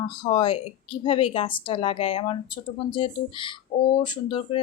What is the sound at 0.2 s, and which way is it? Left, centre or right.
A woman's voice, centre.